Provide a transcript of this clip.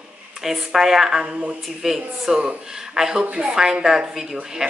Inspire and motivate. So I hope you find that video helpful.